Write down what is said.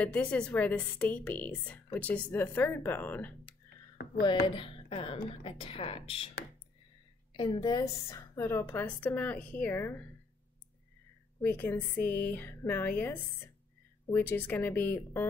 But this is where the stapes, which is the third bone, would attach. In this little Plastimount here, we can see malleus, which is going to be